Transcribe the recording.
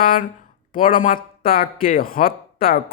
পরমাত্মাকে হত্যা।